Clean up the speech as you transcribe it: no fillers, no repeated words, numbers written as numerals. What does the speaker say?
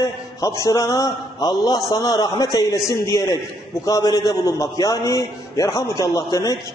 Hapşırana Allah sana rahmet eylesin diyerek mukabelede bulunmak. Yani yerhamukallah demek.